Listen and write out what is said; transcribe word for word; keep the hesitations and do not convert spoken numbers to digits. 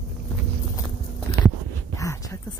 Yeah, check this